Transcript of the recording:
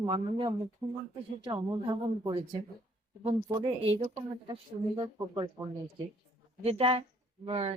মাননীয় মুখ্যমন্ত্রী সেটা অনুধাবন করেছেন এবং করে এইরকম একটা সুন্দর প্রকল্প নিয়েছে, যেটা।